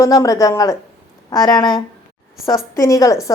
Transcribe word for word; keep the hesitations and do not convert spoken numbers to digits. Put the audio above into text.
മൃഗങ്ങൾ ആരാണ്? സസ്തിനികൾ.